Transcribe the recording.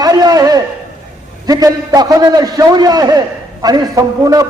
कार्य आहे, जे काही दाखवलेलं शौर्य आहे आणि संपूर्ण.